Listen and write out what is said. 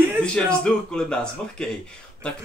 Když je vzduch kolem nás vlhkej, tak